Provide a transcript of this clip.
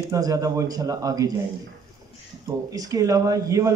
इतना ज़्यादा वो इंशाल्लाह आगे जाएंगे। तो इसके अलावा ये वाला।